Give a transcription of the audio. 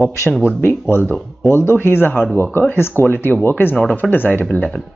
Option would be although. Although he is a hard worker, his quality of work is not of a desirable level.